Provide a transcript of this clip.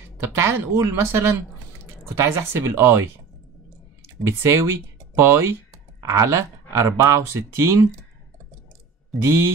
طب تعال نقول مثلا كنت عايز احسب ال I بتساوي pi على 64 d.